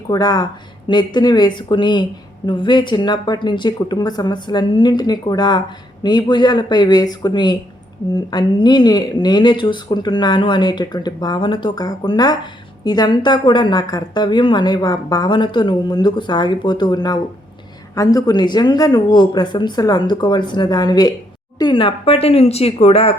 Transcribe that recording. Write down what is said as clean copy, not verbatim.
కూడా నెత్తిని వేసుకుని నువ్వే చిన్నప్పటి నుంచి కుటుంబ సమస్యలన్నింటినీ కూడా నీ భుజాలపై వేసుకుని అన్నీ నేనే చూసుకుంటున్నాను అనేటటువంటి భావనతో కాకుండా ఇదంతా కూడా నా కర్తవ్యం అనే భావనతో నువ్వు ముందుకు సాగిపోతూ ఉన్నావు. అందుకు నిజంగా నువ్వు ప్రశంసలు అందుకోవాల్సిన దానివే. పుట్టినప్పటి నుంచి కూడా.